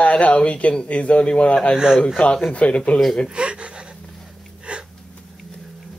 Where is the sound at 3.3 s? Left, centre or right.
Right.